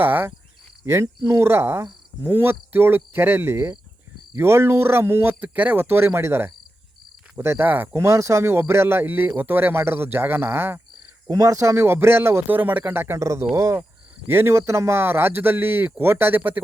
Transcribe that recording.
837 ಕೆರೆಯಲ್ಲಿ 730 ಕೆರೆ ಒತ್ತುವರಿ ಮಾಡಿದ್ದಾರೆ, ಗೊತ್ತಾಯ್ತಾ? ಕುಮಾರಸ್ವಾಮಿ ಒಬ್ಬರೇ ಅಲ್ಲ ಇಲ್ಲಿ ಒತ್ತುವರಿ ಮಾಡಿರೋದು ಜಾಗನ. ಕುಮಾರಸ್ವಾಮಿ ಒಬ್ಬರೇ ಅಲ್ಲ ಒತ್ತುವರಿ ಮಾಡ್ಕೊಂಡು ಹಾಕೊಂಡಿರೋದು. ಏನಿವತ್ತು ನಮ್ಮ ರಾಜ್ಯದಲ್ಲಿ ಕೋಟ್ಯಾಧಿಪತಿ.